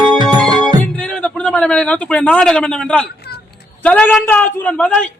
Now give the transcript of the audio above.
இன்று இரவு இந்த புனிதமான மேடை நடத்தக்கூடிய நாடகம் என்னவென்றால் ஜலகண்டாசுரன் வதை.